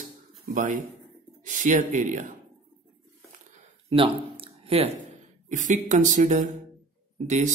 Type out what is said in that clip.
By shear area. Now here if we consider this.